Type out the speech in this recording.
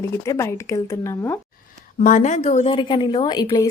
అడిగితే బయటికి వెళ్తున్నాము. మన గోదావరిఖనిలో ఈ ప్లేస్.